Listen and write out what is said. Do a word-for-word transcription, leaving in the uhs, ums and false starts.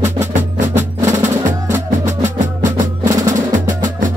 (no speech)